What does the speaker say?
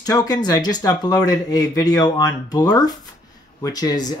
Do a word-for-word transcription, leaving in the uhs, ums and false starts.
Tokens, I just uploaded a video on Blerf, which is